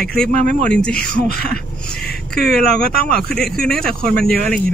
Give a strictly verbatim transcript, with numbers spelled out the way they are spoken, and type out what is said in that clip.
คลิปมาไม่หมดจริงๆเพราะว่า คือเราก็ต้องแบบคือคือเนื่องจากคนมันเยอะอะไรอย่างงี้